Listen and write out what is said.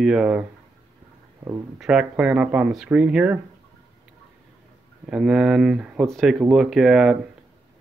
A track plan up on the screen here. And then let's take a look at